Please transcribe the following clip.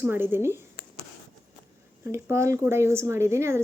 ಮಾಡಿದ್ದೀನಿ. ನೋಡಿ, ಪರ್ಲ್ ಕೂಡ ಯೂಸ್ ಮಾಡಿದ್ದೀನಿ. ಅದ್ರ.